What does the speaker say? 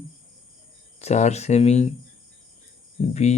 4 semi, B.